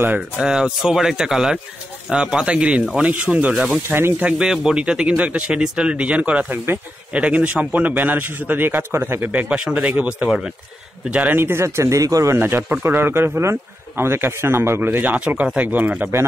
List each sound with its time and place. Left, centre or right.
0.4 s speech: centre
11.3 s speech: right
12.4 s speech: right